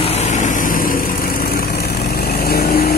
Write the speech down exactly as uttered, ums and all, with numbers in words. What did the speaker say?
(no speech)